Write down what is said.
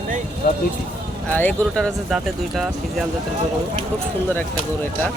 এই গরুটার আছে দাঁতে দুইটা, ফ্রিজিয়ান জাতের গরু, খুব সুন্দর একটা গরু এটা।